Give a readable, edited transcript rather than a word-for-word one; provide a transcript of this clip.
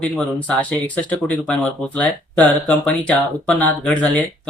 कोटींवरून 661 कोटी रुपयांवर पोहोचलाय, तर कंपनीच्या उत्पन्नात घट झाली आहे.